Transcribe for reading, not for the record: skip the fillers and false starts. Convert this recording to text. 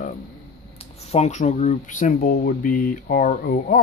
Functional group symbol would be ROR.